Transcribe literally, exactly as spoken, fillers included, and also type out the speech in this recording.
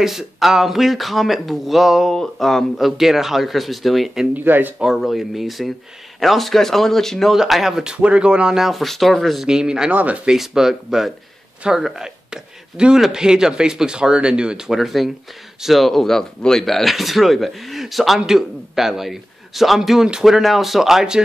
Um, please comment below, um, again, on how your Christmas is doing, and you guys are really amazing. And also, guys, I want to let you know that I have a Twitter going on now for Storm versus. Gaming. I know I have a Facebook, but it's hard. Doing a page on Facebook's harder than doing a Twitter thing. So, oh, that was really bad. That's really bad. So, I'm doing bad lighting. So, I'm doing Twitter now, so I just